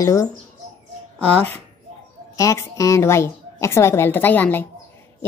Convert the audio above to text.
Value of x and y, x raw Vaiko value त चाहियो हामीलाई।